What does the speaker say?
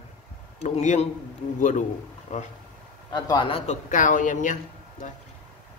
Độ nghiêng vừa đủ, an toàn nó cực cao anh em nhé. Đây.